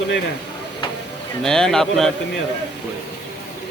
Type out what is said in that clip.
নেন আপনার।